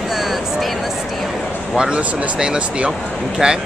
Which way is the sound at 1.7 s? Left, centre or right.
Centre.